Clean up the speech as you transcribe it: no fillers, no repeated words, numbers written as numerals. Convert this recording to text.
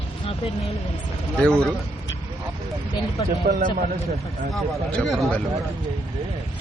నా పేరు నీలవేణి సార్. ఏ ఊరు? బెల్లిపట్నం. చప్పరం బెల్లివాడ.